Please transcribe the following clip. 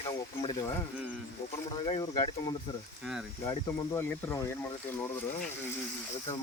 ನಾವು open ಮಾಡಿದೇವ. Open ಮಾಡಿದಾಗ ಇವ್ರು ಗಾಡಿ ತೊಗೊಂಬಂದ್ರು ಸರ್. ಹಾಂ ರೀ. ಗಾಡಿ ತೊಗೊಂಬಂದು ಅಲ್ಲಿ ನಿಂತ್ರು. ನಾವು ಏನ್ ಮಾಡ್ತೀವಿ ನೋಡಿದ್ರು. ಅದಕ್ಕೆ.